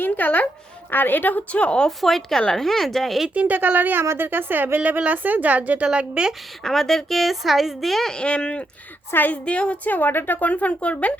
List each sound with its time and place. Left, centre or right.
0.0 s a woman's voice: left
2.0 s a woman's voice: centre
3.2 s speech: right
5.8 s speech: centre
6.6 s a woman's voice: centre
8.1 s a woman's voice: centre
9.9 s a woman's voice: left